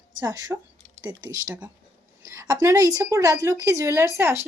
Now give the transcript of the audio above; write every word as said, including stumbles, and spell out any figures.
চারশো তেত্রিশ টাকা। আপনারা ইছাপুর রাজলক্ষ্মী জুয়েলার্সে আসলে।